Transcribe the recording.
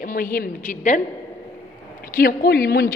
مهم جدا. كي نقول.